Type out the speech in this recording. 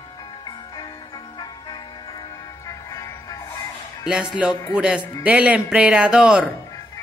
Las locuras del emperador.